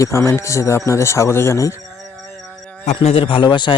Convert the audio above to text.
Farm and কৃষিতে আপনাদের স্বাগত জানাই। আপনাদের ভালোবাসায়।